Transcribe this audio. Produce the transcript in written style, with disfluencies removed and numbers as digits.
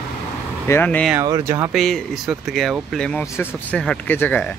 ये ना नया है, और जहाँ पे इस वक्त गया वो प्लेमाउथ से सबसे हटके जगह है।